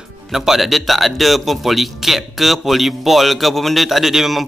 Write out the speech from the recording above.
Nampak tak? Dia tak ada pun polycap ke polyball ke apa benda, tak ada. Dia memang